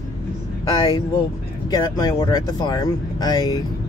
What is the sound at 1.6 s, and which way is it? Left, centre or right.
Speech, centre.